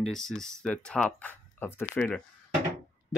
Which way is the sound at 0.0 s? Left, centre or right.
Centre.